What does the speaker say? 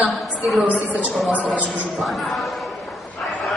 Stiglo je u Sisačko-moslavačku županiju.